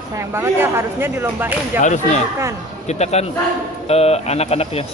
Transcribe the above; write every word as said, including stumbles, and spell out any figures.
Sayang banget ya, harusnya dilombain, jangan Harusnya. Tunjukkan. Kita kan eh, anak-anak yang.